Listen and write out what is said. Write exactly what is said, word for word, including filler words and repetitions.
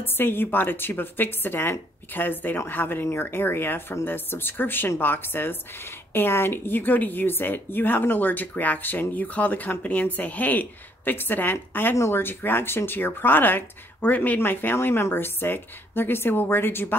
Let's say you bought a tube of Fixodent because they don't have it in your area from the subscription boxes, and you go to use it, you have an allergic reaction, you call the company and say, hey, Fixodent, I had an allergic reaction to your product where it made my family members sick. They're gonna say, well, where did you buy